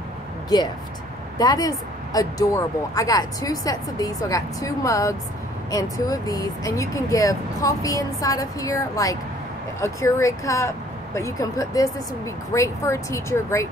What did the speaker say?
Gift. That is adorable. I got two sets of these, so I got two mugs and two of these, and you can give coffee inside of here, like a Keurig cup, but you can put this. This would be great for a teacher, great.